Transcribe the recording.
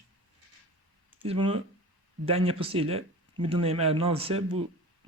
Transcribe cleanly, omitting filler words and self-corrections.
Biz bunu then yapısı ile middle name eğer null ise bu.